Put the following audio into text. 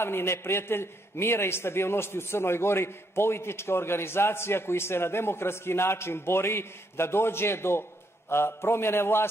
Neprijatelj mira i stabilnosti u Crnoj Gori, politička organizacija koji se na demokratski način bori da dođe do promjene vlasti.